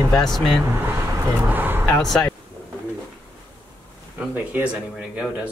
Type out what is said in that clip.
Investment and outside. I don't think he has anywhere to go, does